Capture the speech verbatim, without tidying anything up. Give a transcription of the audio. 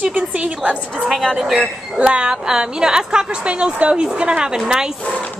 You can see he loves to just hang out in your lap. Um, you know, as Cocker Spaniels go, he's gonna have a nice